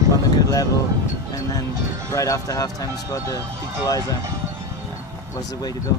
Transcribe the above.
On a good level, and then right after halftime we scored the equalizer. Was the way to go.